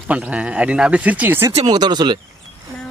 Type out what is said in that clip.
பண்றேன் அப்படின்னு அப்படியே சிரிச்சு சிரிச்ச முகத்தோட சொல்லு.